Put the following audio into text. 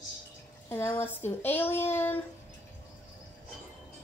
And then let's do alien.